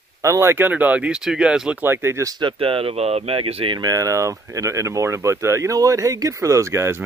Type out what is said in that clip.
Unlike Underdog, these two guys look like they just stepped out of a magazine, man, in the morning. But you know what? Hey, good for those guys, man.